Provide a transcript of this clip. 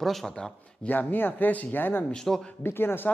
Πρόσφατα, για μία θέση, για έναν μισθό, μπήκε ένας